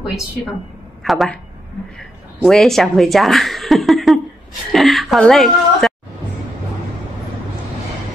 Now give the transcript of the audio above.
回去了。好吧，我也想回家了，好累。